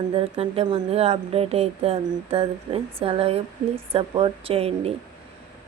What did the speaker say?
అందరికంటే ముందుగా అప్డేట్ అయితే అందుతుంది ఫ్రెండ్స్. అలాగే ప్లీజ్ సపోర్ట్ చేయండి.